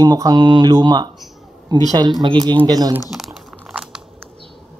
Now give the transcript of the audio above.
Mukhang luma. Hindi siya magiging ganun.